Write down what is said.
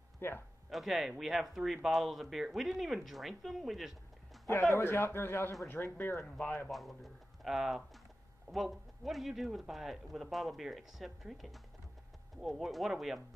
Yeah. Okay, we have 3 bottles of beer. We didn't even drink them. We just... Yeah, there was the option for drink beer and buy a bottle of beer. Well, what do you do with a bottle of beer except drink it? Well, what are we, a